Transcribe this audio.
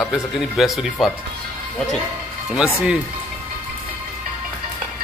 Is ek in die best vir die vat. Watch it. You must see.